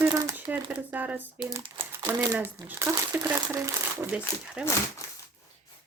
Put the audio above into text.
Сиром чеддер зараз він. Вони на знижках, ці крекери, по 10 гривень.